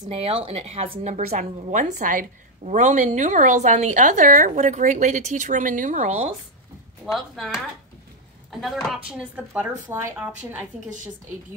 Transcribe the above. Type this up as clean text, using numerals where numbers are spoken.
Snail, and it has numbers on one side, Roman numerals on the other. What a great way to teach Roman numerals. Love that. Another option is the butterfly option. I think it's just a